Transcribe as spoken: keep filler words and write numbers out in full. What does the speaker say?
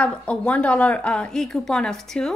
Have a one dollar uh, e-coupon of two.